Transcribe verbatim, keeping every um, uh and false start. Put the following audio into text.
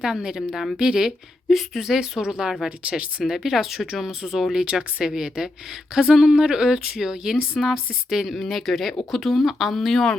Nedenlerimden biri, üst düzey sorular var içerisinde. Biraz çocuğumuzu zorlayacak seviyede. Kazanımları ölçüyor. Yeni sınav sistemine göre okuduğunu anlıyor.